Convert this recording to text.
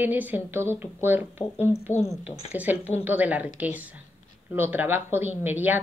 Tienes en todo tu cuerpo un punto, que es el punto de la riqueza. Lo trabajo de inmediato.